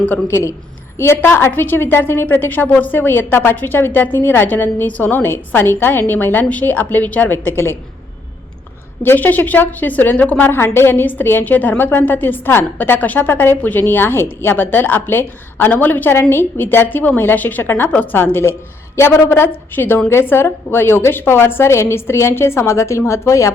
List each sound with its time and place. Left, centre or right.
0.3 s a woman's voice: left
9.0 s a woman's voice: left